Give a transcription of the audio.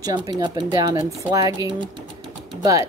jumping up and down and flagging, but